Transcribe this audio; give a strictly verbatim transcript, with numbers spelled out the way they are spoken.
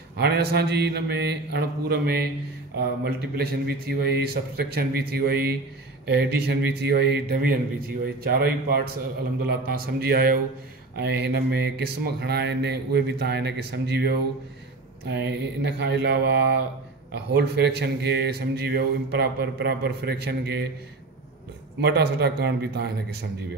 هاڻي اسان جي هن ۾ اڻپور ۾ ملٽيپليڪيشن به ٿي وئي، سبسٽريڪشن به ٿي وئي، ايڊيشن به ٿي وئي، ڊويزن به ٿي وئي. چارئي پارٽس الحمدلله توهان سمجهي آيا آهيو ۽ هن ۾ قسم گهڻا آهن اهي به توهان هن کي سمجهي ويو ۽ ان کان علاوه هول فريڪشن کي سمجهي ويو، improper proper fraction کي مٽا سٽا ڪرڻ به توهان هن کي سمجهي ويو.